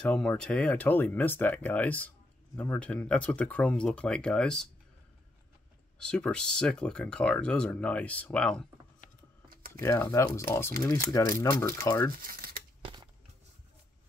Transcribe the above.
Marte. I totally missed that, guys. Number 10. That's what the chromes look like, guys. Super sick looking cards. Those are nice. Wow. Yeah, that was awesome. At least we got a numbered card.